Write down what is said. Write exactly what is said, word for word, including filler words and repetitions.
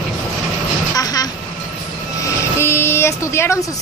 Ajá. ¿Y estudiaron sus